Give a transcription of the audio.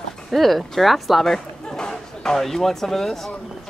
Ooh, giraffe slobber. All right, you want some of this?